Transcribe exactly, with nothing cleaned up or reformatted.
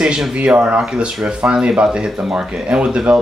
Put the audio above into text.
PlayStation V R and Oculus Rift finally about to hit the market, and with developers